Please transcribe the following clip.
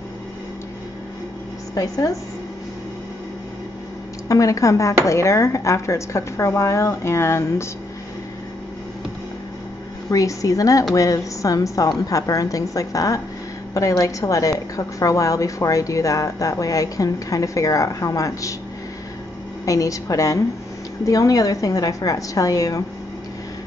Spices. I'm going to come back later after it's cooked for a while and re-season it with some salt and pepper and things like that. But I like to let it cook for a while before I do that. That way I can kind of figure out how much I need to put in. The only other thing that I forgot to tell you